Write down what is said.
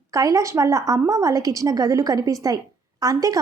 కైలాష్ వాళ్ళ అమ్మ వాళ్ళకిచ్చిన గదులు కనిపిస్తాయి. అంతేకాకుండా.